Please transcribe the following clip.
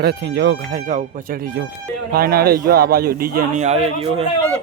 ઘરેથી જો ગાય ગા ઉપર ચડી જો. ફાઇનલી જો આ બાજુ ડીજે ની આવી ગયો છે.